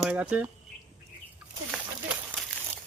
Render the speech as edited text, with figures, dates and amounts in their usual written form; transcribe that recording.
হয়ে গেছে।